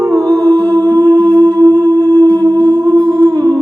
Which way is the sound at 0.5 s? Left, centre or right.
Left.